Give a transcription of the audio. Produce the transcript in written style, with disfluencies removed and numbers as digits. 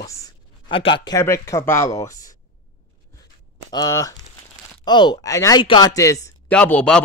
I got Quebec Caballos. Oh, and I got this double bubble.